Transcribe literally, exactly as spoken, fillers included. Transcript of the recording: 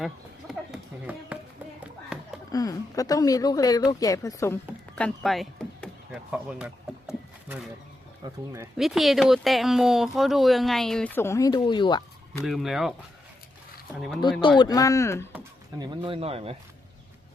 อืม ก็ต้องมีลูกเล็กลูกใหญ่ผสมกันไป เดี๋ยวเคาะเบิ่งกัน นี่เดี๋ยวเอาถุงไหน วิธีดูแตงโมเขาดูยังไงส่งให้ดูอยู่อะ ลืมแล้ว อันนี้มัน ดู น้อยหน่อย ตูดมัน อันนี้มันน้อยหน่อยไหม